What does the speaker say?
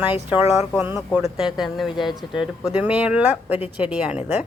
ഇഷ്ടമുള്ളവർക്ക് ഒന്ന് കൊടുത്തേക്കെന്ന് വിചാരിച്ചിട്ട് ഒരു പുതുമയുള്ള ഒരു ചെടിയാണിത്.